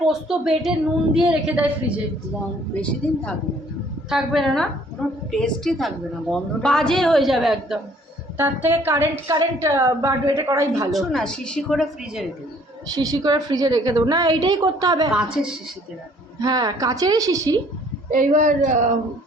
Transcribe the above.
পোস্ত বেটে নুন দিয়ে রেখে দেয় ফ্রিজে। বেশি দিন থাকবে না। থাকবে না, না? কোনো টেস্টই থাকবে না, গন্ধ বাজে হয়ে যাবে একদম। তার থেকে কারেন্ট কারেন্ট বা এটা করাই ভালো। কিচ্ছু না, শিশি করে ফ্রিজে রেখে দেবো। শিশি করে ফ্রিজে রেখে দেবো, না এইটাই করতে হবে। কাঁচের শিশিতে রাখবে। হ্যাঁ, কাচেরই শিশি। এইবার।